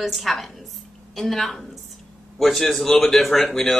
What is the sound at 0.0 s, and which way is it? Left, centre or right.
Speech, centre.